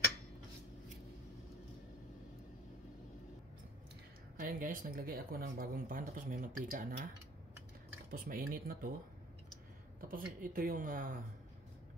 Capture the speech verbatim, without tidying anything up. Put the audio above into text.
Ayan guys, naglagay ako ng bagong pan, tapos may mantika na. Tapos mainit na to. Tapos ito yung uh,